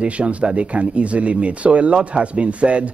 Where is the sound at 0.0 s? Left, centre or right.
Right.